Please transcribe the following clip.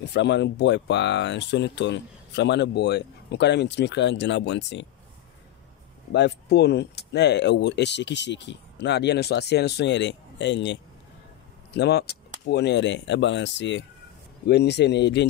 Mframa no bɔe paa, nsuo no tɔ no, mframa no bɔe. Me koraa na mentumi koraa ngyina abɔnten. But pole no na ɛwɔ ɛshake shake na adeɛ no nso aseɛ no nso yɛ dɛ ɛnyɛ. Na ma pole no yɛ dɛ ɛbalance yɛ. Wei ni sɛ na ɛyɛ.